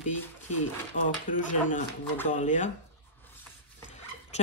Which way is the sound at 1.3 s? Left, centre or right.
Left.